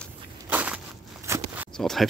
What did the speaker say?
It's all types.